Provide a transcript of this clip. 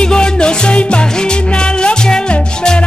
No se imagina lo que le espera.